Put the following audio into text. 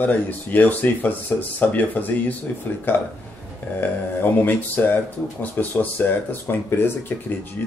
Era isso. E eu sabia fazer isso, e eu falei: cara, é o momento certo, com as pessoas certas, com a empresa que acredita.